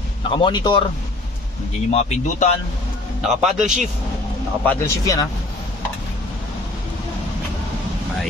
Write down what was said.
Naka-monitor, nandiyan yung mga pindutan, naka-paddle shift. Naka-paddle shift yan ha.